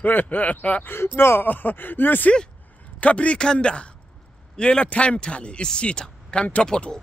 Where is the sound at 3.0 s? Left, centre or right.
Left.